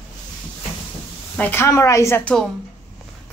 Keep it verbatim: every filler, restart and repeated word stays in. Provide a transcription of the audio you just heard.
My camera is at home.